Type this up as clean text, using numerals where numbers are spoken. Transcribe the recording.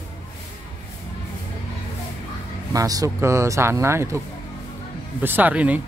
Masuk ke sana itu besar ini.